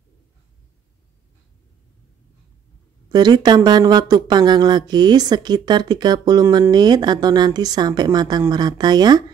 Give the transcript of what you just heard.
Beri tambahan waktu panggang lagi sekitar 30 menit atau nanti sampai matang merata ya.